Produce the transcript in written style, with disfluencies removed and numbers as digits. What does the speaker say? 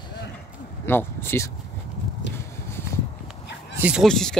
Non, 6. 6 3 6.